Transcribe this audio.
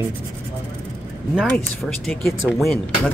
Nice. First ticket's a win. Let's